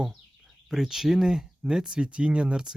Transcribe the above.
Причини нецвітіння нарцису.